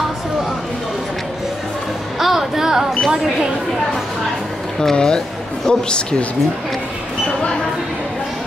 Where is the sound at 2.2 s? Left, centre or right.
Centre.